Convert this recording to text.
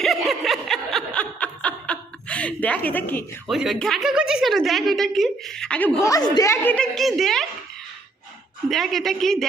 দেখ এটা কি, ওই যে ঘ্যাঁকা করছিস কেন? দেখ এটা কি, আগে বস, দেখ এটা কি, দেখ দেখ এটা কি, দেখ।